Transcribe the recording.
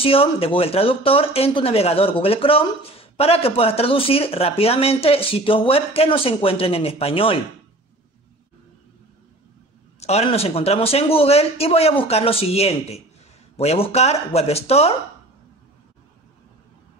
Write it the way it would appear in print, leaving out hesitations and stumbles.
De Google Traductor en tu navegador Google Chrome para que puedas traducir rápidamente sitios web que no se encuentren en español. Ahora nos encontramos en Google y voy a buscar lo siguiente. Voy a buscar Web Store.